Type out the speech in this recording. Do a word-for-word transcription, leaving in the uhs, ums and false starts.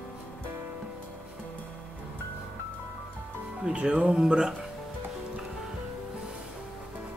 Qui c'è ombra.